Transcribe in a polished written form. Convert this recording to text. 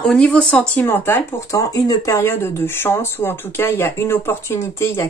Au niveau sentimental, pourtant, une période de chance, ou en tout cas, il y a une opportunité, il y a